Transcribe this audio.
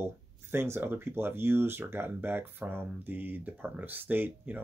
Things that other people have used or gotten back from the Department of State.